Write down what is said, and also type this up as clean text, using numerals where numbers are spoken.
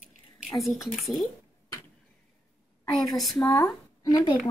As you can see, I have a small and a big one.